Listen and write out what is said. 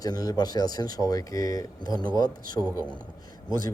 চ্যানেলের পাশে আছেন সবাইকে ধন্যবাদ, শুভকামনা। মুজিব।